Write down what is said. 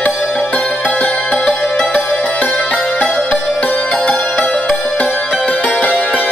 (no speech)